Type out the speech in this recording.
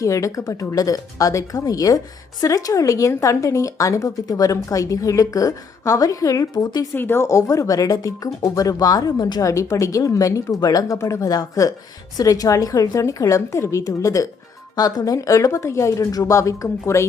எடுக்கப்பட்டுள்ளது. அதற்கமைய சிறைச்சாலையின் தண்டனை அனுபவித்து வரும் கைதிகளுக்கு அவர்கள் பூர்த்தி செய்த ஒவ்வொரு வருடத்திற்கும் ஒவ்வொரு வாரம் என்ற அடிப்படையில் மன்னிப்பு வழங்கப்படுவதாக சிறைச்சாலைகள் திணைக்களம் தெரிவித்துள்ளது. அத்துடன் 75,000 ரூபாவிற்கும் குறைந்த